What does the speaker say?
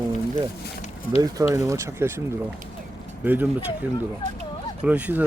오는데 레스토랑 이런 거 찾기가 힘들어. 매점도 찾기 힘들어. 그런 시설.